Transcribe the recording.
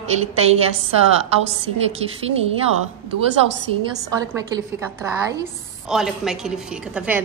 Ele tem essa alcinha aqui fininha, ó, duas alcinhas. Olha como é que ele fica atrás. Olha como é que ele fica, tá vendo?